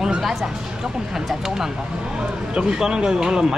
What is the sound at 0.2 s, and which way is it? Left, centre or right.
Speech, centre.